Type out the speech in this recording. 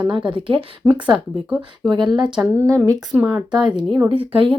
ಚೆನ್ನಾಗಿ ಅದಕ್ಕೆ ಮಿಕ್ಸ್ ಹಾಕಬೇಕು. ಇವಾಗೆಲ್ಲ ಚೆನ್ನಾಗಿ ಮಿಕ್ಸ್ ಮಾಡ್ತಾ ಇದ್ದೀನಿ ನೋಡಿ. ಕೈ.